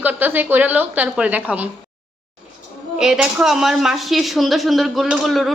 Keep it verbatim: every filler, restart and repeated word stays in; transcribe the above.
করতেছে, কইরা লোক, তারপরে দেখামু। এ দেখো আমার মাসির সুন্দর সুন্দর গুল্লু গুল্লু।